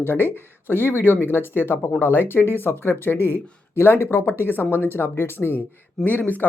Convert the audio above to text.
So ఈ video మీకు నచ్చితే తప్పకుండా లైక్ చేయండి, సబ్స్క్రైబ్ చేయండి. ఇలాంటి ప్రాపర్టీకి సంబంధించిన అప్డేట్స్ని మీరు మిస్.